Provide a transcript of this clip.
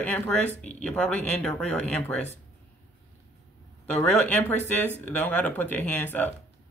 Empress, you probably ain't the real Empress. The real Empresses don't got to put their hands up.